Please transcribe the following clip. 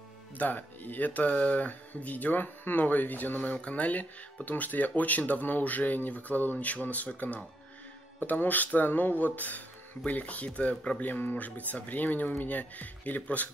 Да, и это видео, новое видео на моем канале, потому что я очень давно уже не выкладывал ничего на свой канал. Потому что, ну вот, были какие-то проблемы, может быть, со временем у меня, или просто.